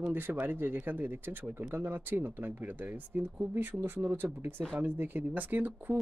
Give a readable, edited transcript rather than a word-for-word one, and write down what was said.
এবং দেশের বাইরে যে যেখান থেকে দেখছেন সবাইকে welcome জানাচ্ছি নতুন এক ভিডিওতে। কিন্তু খুবই সুন্দর সুন্দর হচ্ছে বুটিক্সের কামিজ দেখিয়ে দিব আজকে। কিন্তু খুব।